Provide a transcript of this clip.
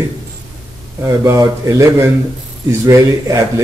About 11 Israeli athletes.